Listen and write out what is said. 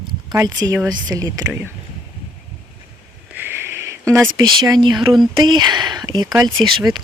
Кальцієвою селітрою. У нас піщані ґрунти, і кальцій швидко.